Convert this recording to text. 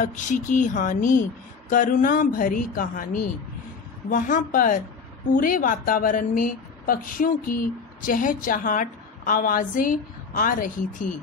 पक्षी की हानि, करुणा भरी कहानी। वहाँ पर पूरे वातावरण में पक्षियों की चहचहाट आवाज़ें आ रही थी।